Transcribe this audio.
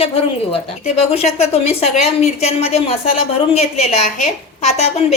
भरून घेऊ. आता इथे बघू शकता तुम्ही, सगळ्या मिरच्यांमध्ये मसाला भरून घेतलेला आहे. आता आपण.